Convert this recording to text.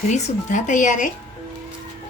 भाकरीसुद्धा तयार आहे.